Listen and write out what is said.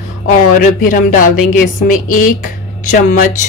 और फिर हम डाल देंगे इसमें 1 चम्मच।